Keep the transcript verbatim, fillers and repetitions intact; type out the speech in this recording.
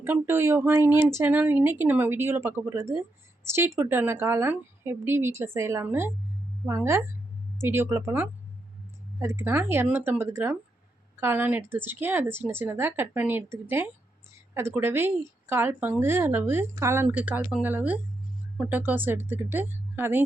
Welcome to Yoga Indian channel. இன்றைக்கி நம்ம வீடியோவில் பார்க்க போகிறது ஸ்ட்ரீட் ஃபுட்டான காளான் எப்படி வீட்டில் செய்யலாம்னு. வாங்க வீடியோக்குள்ளே போகலாம். அதுக்கு நான் இரநூத்தம்பது கிராம் காளான் எடுத்து வச்சுருக்கேன். அதை சின்ன சின்னதாக கட் பண்ணி எடுத்துக்கிட்டேன். அது கூடவே கால் பங்கு அளவு காளானுக்கு கால் பங்கு அளவு முட்டைக்கோஸ் எடுத்துக்கிட்டு அதையும்.